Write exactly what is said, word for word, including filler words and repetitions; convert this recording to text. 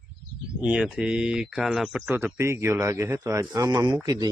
અહીંયાથી કાલા પટ્ટો તો પી ગયો લાગે છે, તો આજ આમાં મૂકી દઈએ.